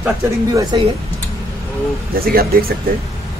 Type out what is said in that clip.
Structuring भी वैसा ही है जैसे कि आप देख सकते हैं।